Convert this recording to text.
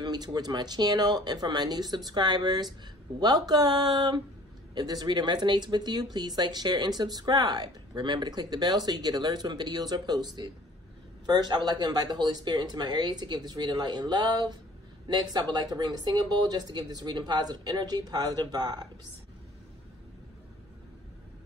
Me towards my channel, and for my new subscribers, welcome. If this reading resonates with you, please like, share, and subscribe. Remember to click the bell so you get alerts when videos are posted. First, I would like to invite the Holy Spirit into my area to give this reading light and love. Next, I would like to ring the singing bowl just to give this reading positive energy, positive vibes.